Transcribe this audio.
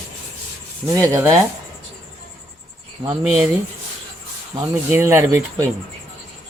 నువ్వే కదా? మమ్మీ ఏది? మమ్మీ గిన్నెలు ఆడ పెట్టిపోయింది.